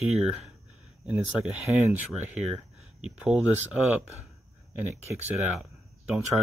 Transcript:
Here, and it's like a hinge right here. You pull this up and it kicks it out. Don't try.